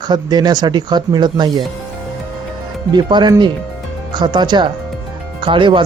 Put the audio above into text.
खत देण्यासाठी खत मिळत नाही आहे. व्यापाऱ्यांनी खताच्या काळे.